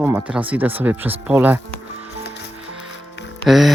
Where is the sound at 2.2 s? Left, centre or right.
Left.